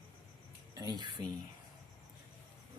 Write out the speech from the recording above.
Enfim.